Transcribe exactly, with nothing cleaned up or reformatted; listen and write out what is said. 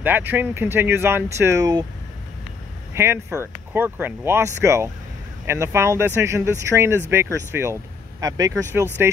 That train continues on to Hanford, Corcoran, Wasco, and the final destination of this train is Bakersfield. At Bakersfield Station,